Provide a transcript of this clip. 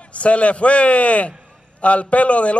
Se le fue al pelo del